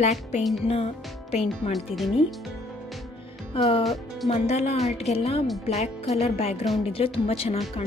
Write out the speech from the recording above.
Black ಪೇಂಟ್ನ paint ಮಾಡ್ತಿದ್ದೀನಿ. ಮಂದಾಲ ಆರ್ಟ್ಗೆಲ್ಲ black colour background ಇದ್ದರೆ ತುಂಬ ಚೆನ್ನಾಗಿ.